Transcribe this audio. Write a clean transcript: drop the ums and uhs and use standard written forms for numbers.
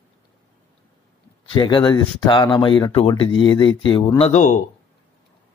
జగదధిష్టానమైనటువంటిది ఏదైతే ఉన్నదో.